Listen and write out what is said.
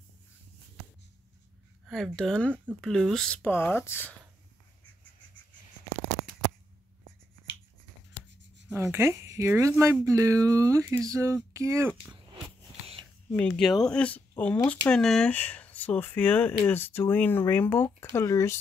I've done blue spots. Okay, here's my blue. He's so cute. Miguel is almost finished. Sophia is doing rainbow colors.